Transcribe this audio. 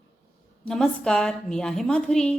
नमस्कार, मी आहे माधुरी.